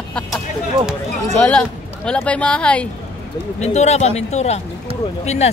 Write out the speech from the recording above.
Wala. Wala pa'y mahay. Mintura ba? Mintura. Pinas.